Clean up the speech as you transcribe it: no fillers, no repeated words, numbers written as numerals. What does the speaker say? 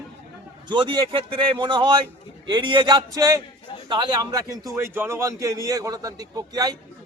যদি এক্ষেত্রে মনে হয় এড়িয়ে যাচ্ছে, তাহলে আমরা কিন্তু এই জনগণকে নিয়ে গণতান্ত্রিক প্রক্রিয়ায়।